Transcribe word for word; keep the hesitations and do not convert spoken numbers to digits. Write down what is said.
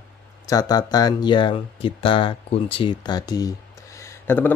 catatan yang kita kunci tadi. Nah, teman-teman.